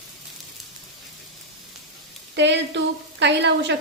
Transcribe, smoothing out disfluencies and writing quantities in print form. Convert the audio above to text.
तेल, तूप काही लावू शकता.